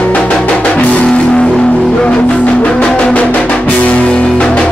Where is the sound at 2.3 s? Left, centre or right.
Left.